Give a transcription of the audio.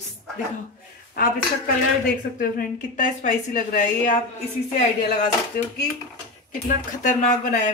दिखाओ, आप इसका कलर देख सकते हो फ्रेंड, कितना स्पाइसी लग रहा है ये। आप इसी से आइडिया लगा सकते हो कि कितना खतरनाक बनाया।